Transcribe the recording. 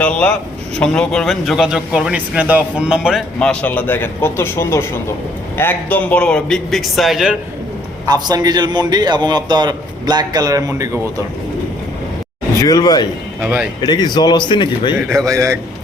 ইনশাআল্লাহ সংগ্রহ করবেন, যোগাযোগ করবেন স্ক্রিনে দেওয়া ফোন নম্বরে। মাশাআল্লাহ দেখেন কত সুন্দর সুন্দর একদম বড় বড় বিগ বিগ সাইজের আফসান গিজেল মুন্ডি এবং আপনার ব্ল্যাক কালারের মুন্ডি কবুতর। জুয়েল ভাই, হ্যাঁ ভাই, এটা কি জলহস্তি নাকি ভাই? এটা ভাই এক।